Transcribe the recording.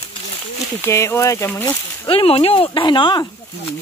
Thì chị ơi cho một nhu, ơi một nhu đây nó.